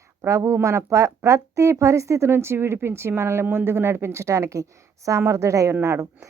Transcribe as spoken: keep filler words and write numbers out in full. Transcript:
ప్రభు మన ప ప్రతి పరిస్థితి నుంచి విడిపించి మనల్ని ముందుకు నడిపించడానికి సమర్థుడై ఉన్నాడు.